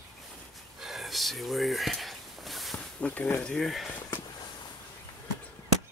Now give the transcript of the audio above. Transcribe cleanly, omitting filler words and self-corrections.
Let's see where you're looking at here.